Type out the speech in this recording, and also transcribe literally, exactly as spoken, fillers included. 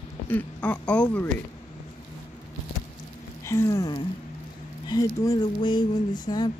Mm, I'm over it. Hmm. It went away when this happened.